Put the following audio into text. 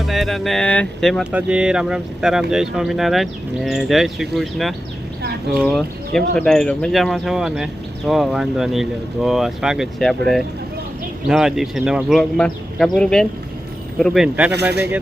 ડાયરાને જય માતાજી, રામ રામ સીતારામ, જય સ્વામિનારાયણ ને જય શ્રી કૃષ્ણ. તો કેમ છો ડાયરો, મજામાં છો? અને તો વાંધો નહીં લ્યો. તો સ્વાગત છે આપણે નવા દિવસે નવા બ્લોગમાં. કા પુરુબેન? પુરુબેન ટાટા બાય બાય.